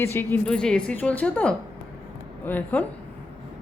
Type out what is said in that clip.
কিন্তু ওই যে এসি চলছে তো, ও এখন।